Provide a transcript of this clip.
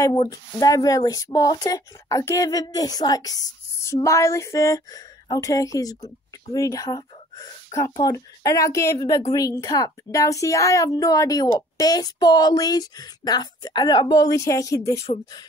They're really sporty. I gave him this like smiley face. I'll take his green cap on, and I gave him a green cap. Now, see, I have no idea what baseball is, and I'm only taking this from.